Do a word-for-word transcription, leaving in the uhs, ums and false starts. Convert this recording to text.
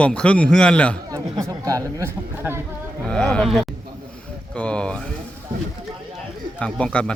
วมครึ่งเฮือนเหรอ เรามีประสบการณ์เรามีประสบการณ์ อ่า ก็ ทางป้องกัน